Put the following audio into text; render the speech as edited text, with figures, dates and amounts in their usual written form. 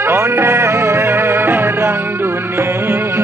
Onerang dunia.